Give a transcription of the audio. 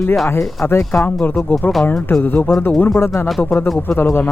आहे. आता एक काम करतो, गोप्रो काढून ठेवतो. जोपर्यंत ऊन पडत नाही ना, तोपर्यंत गोप्रो चालू करणार.